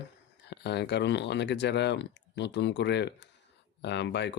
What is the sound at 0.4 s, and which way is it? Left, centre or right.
Speech, left.